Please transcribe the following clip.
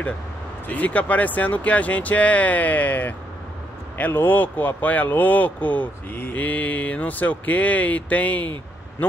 Sim. Fica parecendo que a gente é louco, apoia louco. Sim. E não sei o que, e tem... Não.